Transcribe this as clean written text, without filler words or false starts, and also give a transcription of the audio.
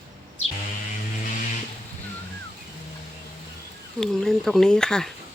เล่นตรงนี้ค่ะ